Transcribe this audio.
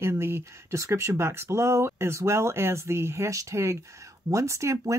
In the description box below, as well as the hashtag OneStamp.